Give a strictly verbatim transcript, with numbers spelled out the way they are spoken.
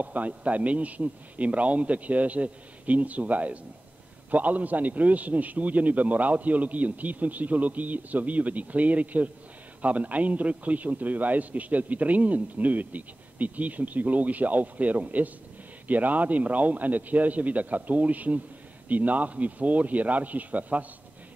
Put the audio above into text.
Bei, bei Menschen im Raum der Kirche hinzuweisen. Vor allem seine größeren Studien über Moraltheologie und Tiefenpsychologie sowie über die Kleriker haben eindrücklich unter Beweis gestellt, wie dringend nötig die tiefenpsychologische Aufklärung ist, gerade im Raum einer Kirche wie der katholischen, die nach wie vor hierarchisch verfasst,